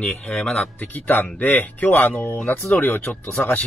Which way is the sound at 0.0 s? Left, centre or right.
Left.